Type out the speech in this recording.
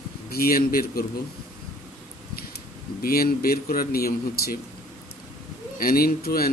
VN বের করব। VN বের করার নিয়ম হচ্ছে n into n।